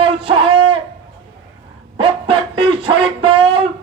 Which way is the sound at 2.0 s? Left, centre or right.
Right.